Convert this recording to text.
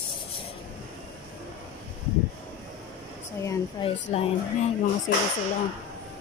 So, yan, Priceline. Yan, mga sila sila.